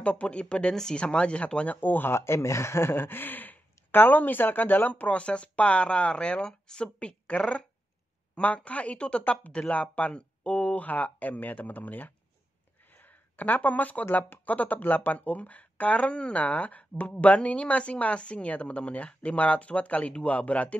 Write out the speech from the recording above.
Ataupun impedansi sama aja satuannya OHM ya. Kalau misalkan dalam proses paralel speaker, maka itu tetap 8 OHM ya teman-teman ya. Kenapa Mas kok tetap 8 ohm? Karena beban ini masing-masing ya teman-teman ya. 500 watt kali 2 berarti